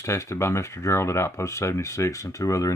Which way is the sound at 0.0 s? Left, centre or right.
Left.